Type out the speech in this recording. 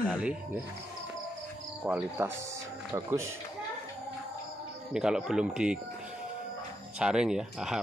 Kali ya. Kualitas bagus. Ini kalau belum disaring ya,